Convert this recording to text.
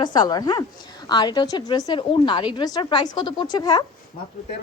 সালোয়ার, হ্যাঁ। আর এটা হচ্ছে ড্রেসের ওড়না। আর এই ড্রেসটার প্রাইস কত পড়ছে ভাইয়া? মাত্র।